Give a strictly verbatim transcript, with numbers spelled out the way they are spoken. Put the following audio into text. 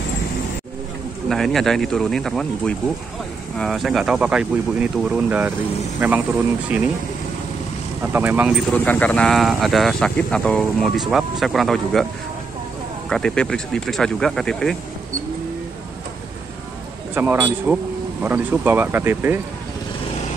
Nah, ini ada yang diturunin teman, ibu-ibu. Uh, saya nggak tahu apakah ibu-ibu ini turun dari, memang turun ke sini atau memang diturunkan karena ada sakit atau mau diswab, saya kurang tahu juga. K T P periksa, diperiksa juga K T P sama orang Dishub, orang Dishub bawa K T P.